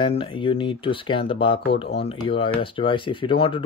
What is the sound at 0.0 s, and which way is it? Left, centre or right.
Speech, centre.